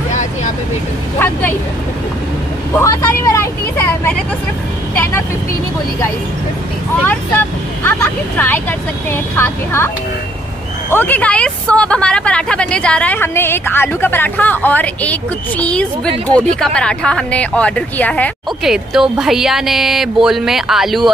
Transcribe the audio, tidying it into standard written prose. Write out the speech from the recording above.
आज यहाँ पे वेट थक गई। बहुत सारी वैरायटीज है, मैंने तो सिर्फ 10 और 15 ही बोली गाइस, और सब आप आके ट्राई कर सकते हैं खा के। हाँ okay guys, सो अब हमारा पराठा बनने जा रहा है। हमने एक आलू का पराठा और एक चीज विद गोभी का पराठा हमने ऑर्डर किया है। ओके, तो भैया ने बोल में आलू।